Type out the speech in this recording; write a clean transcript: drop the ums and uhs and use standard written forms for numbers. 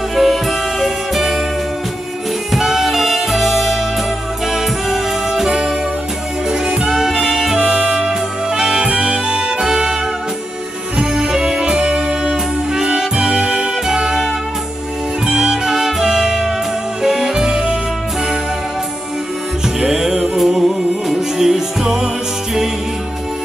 Czemuż listości?